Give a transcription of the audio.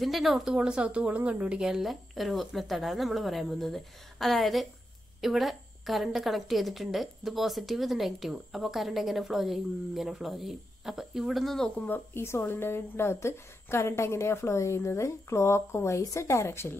ഇതിന്റെ north പോളും south പോളും കണ്ടുപിടിക്കാനുള്ള ഒരു മെത്തഡാണ് നമ്മൾ പറയാൻ പോകുന്നത്. അതായത് ഇവിടെ കറണ്ട് കണക്ട് ചെയ്തിട്ടുണ്ട്, ഇത് പോസിറ്റീവ്, ഇത് നെഗറ്റീവ്. അപ്പോൾ കറണ്ട് എങ്ങനെ ഫ്ലോ ചെയ്യും? ഇങ്ങനെ ഫ്ലോ ചെയ്യും. അപ്പോൾ ഇവിടുന്ന് നോക്കുമ്പോൾ ഈ സോളിനോയിഡിനകത്ത് കറണ്ട് എങ്ങനെയാണ് ഫ്ലോ ചെയ്യുന്നത്? ക്ലോക്ക് വൈസ് ഡയറക്ഷനിൽ.